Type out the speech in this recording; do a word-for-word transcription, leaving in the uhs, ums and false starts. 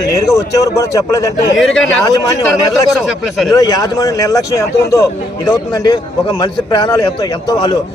నేరుగా వచ్చే వరకు కూడా చెప్పలేదంటే నేరుగా నాకు వచ్చిన యాజమాన్యం తర్వాత కూడా నిర్లక్ష్యం. చెప్పలేదు సార్. ఇందులో యాజమాన్యం నిర్లక్ష్యం ఎంత ఉందో ఇదవుతుందండి. ఒక మనిషి ప్రాణాలు ఎంతో ఎంతో వాళ్ళు.